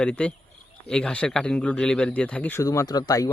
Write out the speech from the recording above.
এই ঘাসের কাটিংগুলো ডেলিভারি দিয়ে থাকি শুধুমাত্র।